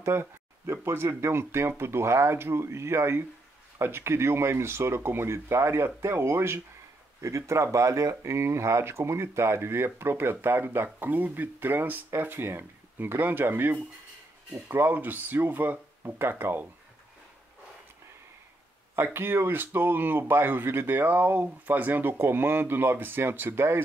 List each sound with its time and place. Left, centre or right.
0.0 s speech: right
18.9 s speech: right